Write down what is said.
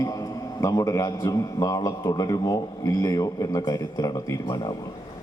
നമ്മുടെ രാജ്യം നാളെ തുടരുമോ ഇല്ലയോ എന്ന കാര്യത്തിലാണ് തീരുമാനമാവുക.